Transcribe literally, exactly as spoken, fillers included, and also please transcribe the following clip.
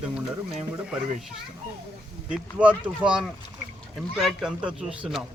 ఉన్నారు. మేము కూడా పర్యవేక్షిస్తున్నాం. దిత్వా తుఫాన్ ఇంపాక్ట్ అంతా చూస్తున్నాం.